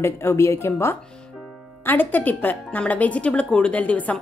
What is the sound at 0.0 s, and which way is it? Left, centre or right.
A woman's voice, left.